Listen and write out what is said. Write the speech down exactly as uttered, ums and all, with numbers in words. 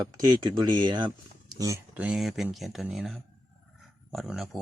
ที่จุดบุหรี่นะครับ นี่ตัวนี้เป็นเขียนตัวนี้นะครับ วัดอุณหภูมิ